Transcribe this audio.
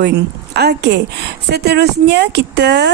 Okey, seterusnya kita